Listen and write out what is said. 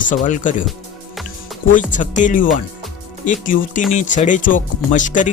સવાલ કર્યો. કોઈ છકેલ યુવાન એક યુવતીની છડેચોક મશ્કરી.